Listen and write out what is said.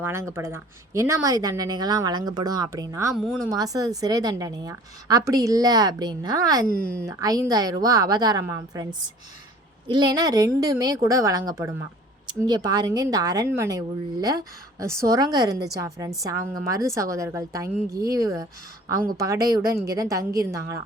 வழங்கப்படுதாம். என்ன மாதிரி தண்டனைகள்லாம் வழங்கப்படும் அப்படின்னா 3 மாதம் சிறை தண்டனையா, அப்படி இல்லை அப்படின்னா 5000 ரூபா அபதாரமாம் ஃப்ரெண்ட்ஸ். இல்லைன்னா ரெண்டுமே கூட வழங்கப்படுமா. இங்கே பாருங்கள், இந்த அரண்மனை உள்ள சுரங்கம் இருந்துச்சாம் ஃப்ரெண்ட்ஸ். அவங்க மருது சகோதரர்கள் தங்கி அவங்க படையுடன் இங்கே தான் தங்கியிருந்தாங்களாம்.